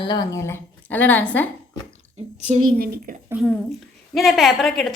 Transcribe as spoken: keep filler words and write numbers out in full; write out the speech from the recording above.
നല്ല ഭംഗിയല്ലേ? നല്ല ഡാൻസ്. ചെവി ഇങ്ങനെ. ഇനി ഇതേ പേപ്പറൊക്കെ എടുത്ത്.